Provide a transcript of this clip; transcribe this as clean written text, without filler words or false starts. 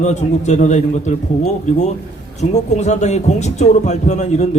중국 자료나 이런 것들을 보고 그리고 중국 공산당이 공식적으로 발표하는 이런.